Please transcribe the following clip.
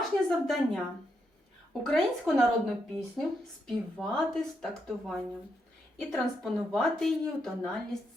Домашнє завдання. Українську народну пісню співати з тактуванням і транспонувати її у тональність.